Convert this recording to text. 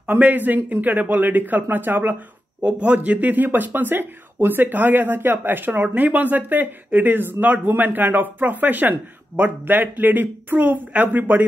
Amazing incredible lady Kalpana Chawla. वो बहुत जिद्दी थी बचपन से। उनसे कहा गया था कि आप एस्ट्रोनॉट नहीं बन सकते, it is not women kind of profession, but that lady proved everybody.